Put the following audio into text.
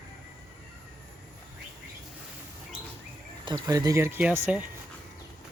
তারপরে এদিকে আর কি আছে?